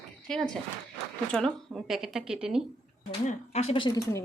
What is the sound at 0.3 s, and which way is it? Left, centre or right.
A woman's voice, centre.